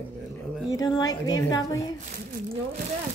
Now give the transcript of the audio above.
You don't like I don't have BMW? No,